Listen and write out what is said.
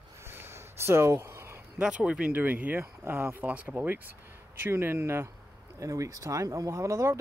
So that's what we've been doing here for the last couple of weeks. Tune in in a week's time and we'll have another update.